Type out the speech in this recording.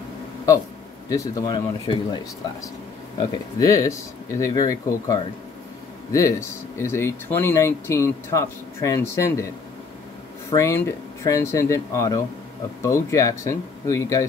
Oh, this is the one I want to show you last. Okay, this is a very cool card. This is a 2019 Topps Transcendent, framed Transcendent auto of Bo Jackson, who you guys